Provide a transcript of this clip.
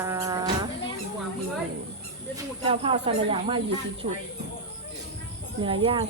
แพรวพราวสั่งเนื้อย่างมา 20 ชุด เนื้อย่าง